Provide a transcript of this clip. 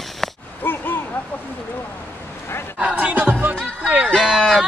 Tina the fucking queer. Yeah.